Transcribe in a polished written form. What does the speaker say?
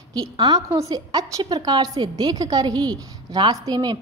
कि आंखों से अच्छे प्रकार से देखकर ही रास्ते में।